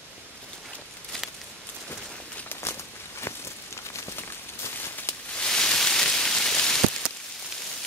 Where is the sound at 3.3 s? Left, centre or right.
Left.